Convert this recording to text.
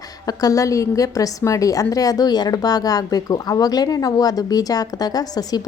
ಕಲ್ಲಲ್ಲಿ ಹಿಂಗೆ ಪ್ರೆಸ್ ಮಾಡಿ, ಅಂದರೆ ಅದು ಎರಡು ಭಾಗ ಆಗಬೇಕು. ಆವಾಗಲೇ ನಾವು ಅದು ಬೀಜ ಹಾಕಿದಾಗ ಸಸಿ.